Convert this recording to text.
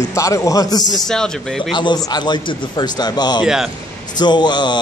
Thought it was. Nostalgia, baby. I liked it the first time. Yeah. So,